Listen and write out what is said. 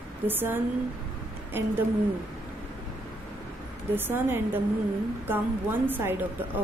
The sun and the moon. The sun and the moon come one side of the